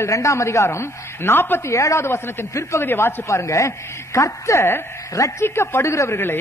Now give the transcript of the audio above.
2ஆம் அதிகாரம் 47வது வசனத்தின் பிற்பகுதியை வாசிச்சு பாருங்க. கர்த்தர் ரட்சிக்கப்படுகிறவர்களை.